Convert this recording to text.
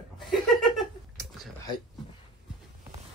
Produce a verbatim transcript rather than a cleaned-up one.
じゃあ、はい。